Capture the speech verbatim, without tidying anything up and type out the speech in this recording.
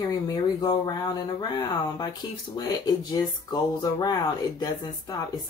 Hearing Merry Go Round and Around by Keith Sweat, it just goes around. It doesn't stop. It's